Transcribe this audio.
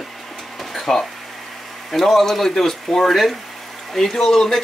Cup. And all I literally do is pour it in, and you do a little mix.